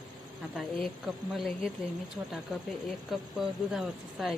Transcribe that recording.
आता 1 कप मलाई घेतली मी, छोटा कप आहे. 1 कप दुधावरची साय.